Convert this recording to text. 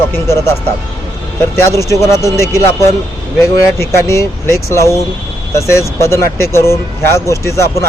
Walking करत असतात. तर त्या दृष्टिकोनातून देखील आपण वेगवेगळ्या ठिकाणी फ्लेक्स लावून तसेच पदनाट्य करून ह्या गोष्टीचा आपण.